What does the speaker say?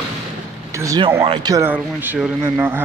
Because you don't want to cut out a windshield and then not